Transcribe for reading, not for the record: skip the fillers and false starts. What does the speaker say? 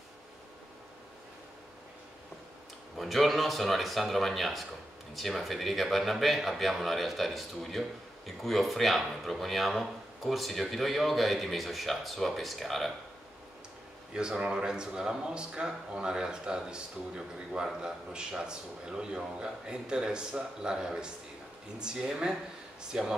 Buongiorno, sono Alessandro Magnasco. Insieme a Federica Barnabè abbiamo una realtà di studio in cui offriamo e proponiamo corsi di Okido Yoga e di Meiso Shiatsu a Pescara. Io sono Lorenzo Calamosca, ho una realtà di studio che riguarda lo shiatsu e lo yoga e interessa l'area vestina. Insieme stiamo